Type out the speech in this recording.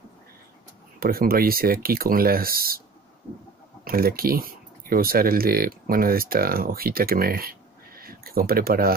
Por ejemplo, ahí ese de aquí con el de aquí. Voy a usar el de, bueno, de esta hojita que compré para